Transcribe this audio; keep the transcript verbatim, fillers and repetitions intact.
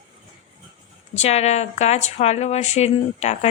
যারা গাছ ভালোবাসেন, টাকা।